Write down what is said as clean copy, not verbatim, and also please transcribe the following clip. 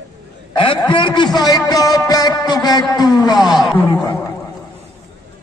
Empire की side का back to back 2।